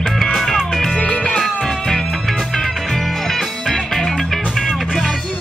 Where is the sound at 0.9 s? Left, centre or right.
Left.